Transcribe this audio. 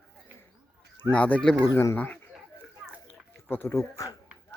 না দেখলে বুঝবেন না কতটুক।